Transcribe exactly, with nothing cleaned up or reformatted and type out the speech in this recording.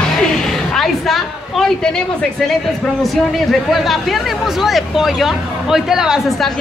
Ahí está. Hoy tenemos excelentes promociones. Recuerda, pierna y muslo de pollo. Hoy te la vas a estar